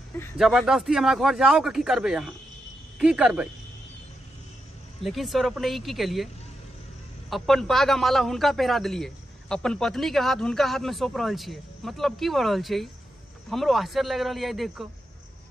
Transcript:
जबरदस्ती हमरा घर जाओ के की करबै अहाँ, की करबै? लेकिन सर अपने ई की केलिए, अपन पाग आ माला हुनका पहिरा देलिए, अपन पत्नी के हाथ हुनका हाथ में सौंप रहल छियै, मतलब की भऽ रहल छै? हमरो आश्चर्य लागि रहल यऽ देख कऽ।